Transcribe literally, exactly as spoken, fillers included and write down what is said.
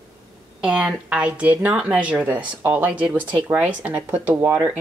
And I did not measure this. All I did was take rice and I put the water in.